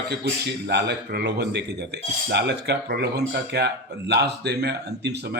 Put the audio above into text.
के कुछ लालच प्रलोभन देके जाते हैं। इस लालच का प्रलोभन का क्या लास्ट डे में अंतिम समय।